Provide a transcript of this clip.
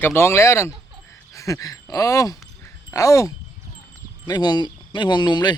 กับน้องแล้วนั่น เอา เอา ไม่ห่วงไม่ห่วงหนุ่มเลย